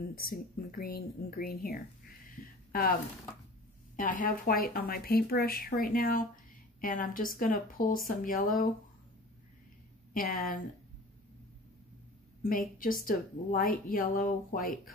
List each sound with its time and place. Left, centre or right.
0.1 s speech: left
2.3 s a sound: left
3.9 s speech: left
10.1 s speech: left
12.4 s speech: left